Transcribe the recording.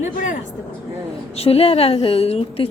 শুলে আর উঠতে।